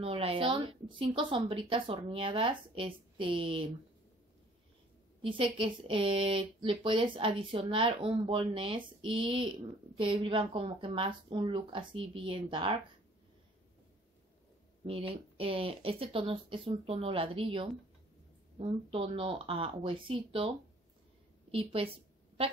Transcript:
No la son 5 sombritas horneadas. Dice que le puedes adicionar un boldness y que vivan como que más un look así bien dark. Miren, este tono es un tono ladrillo, un tono a huesito y pues.